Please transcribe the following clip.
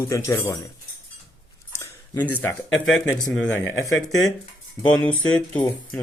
Ten czerwony. Więc jest tak, efekt, najpierw sobie zadanie, efekty, bonusy, tu.